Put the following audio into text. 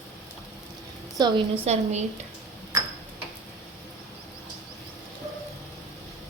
चवीनुसार मीठ.